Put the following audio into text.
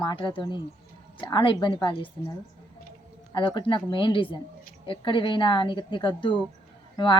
మాటలతోని చాలా ఇబ్బంది పాలు చేస్తున్నారు. అదొకటి నాకు మెయిన్ రీజన్. ఎక్కడికి పోయినా నీకు వద్దు, నువ్వు.